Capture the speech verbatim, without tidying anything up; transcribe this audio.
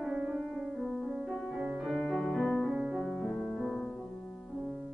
(no speech)